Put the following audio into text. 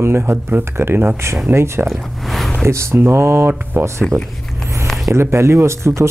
તમને હતપ્રત કરી નાખશે, નહીં ચાલે. It's not possible. એટલે પહેલી વસ્તુ તો.